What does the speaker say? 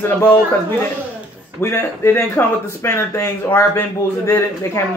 In a bowl because it didn't come with the spinner things or our BeanBoozled did it. They came in